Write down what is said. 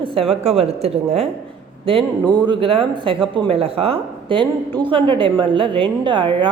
செவக்க வறுத்துடுங்க. தென் 100 கிராம் சிகப்பு மிளகாய், தென் 200 ml 2.